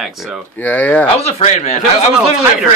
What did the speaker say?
So Yeah. I was afraid, man. I was literally afraid.